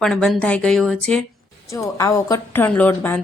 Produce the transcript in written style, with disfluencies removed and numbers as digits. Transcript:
પણ બંધાઈ ગયો છે. જો આવો કઠણ લોટ બાંધ.